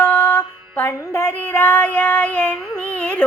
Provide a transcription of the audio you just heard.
ಪಂಢರಿರಾಯ ಎನ್ನೀರು.